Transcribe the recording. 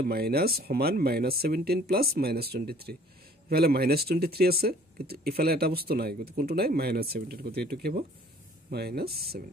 Minus সমান -17 plus -23। ইফালে -23 আছে, কিন্তু ইফালে এটা বস্তু নাই। গতিকে কোনটো নাই? -17। গতিকে এইটো কি হ'ব? -17।